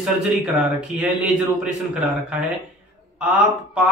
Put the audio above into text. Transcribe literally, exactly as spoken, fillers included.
Surgery करा रखी है, लेजर ऑपरेशन करा रखा है, आप।